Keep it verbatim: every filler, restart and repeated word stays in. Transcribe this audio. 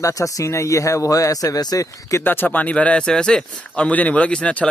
अच्छा सीन है, ये है वो है, ऐसे वैसे, कितना अच्छा पानी भरा है ऐसे वैसे, और मुझे नहीं बोला किसी ने अच्छा।